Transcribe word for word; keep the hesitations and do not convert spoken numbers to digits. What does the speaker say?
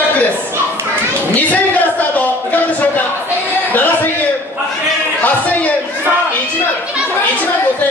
ックです。にせんえんからスタート、いかがでしょうか。ななせんえん、はっせんえん、いちまん、いちまんごせんえん。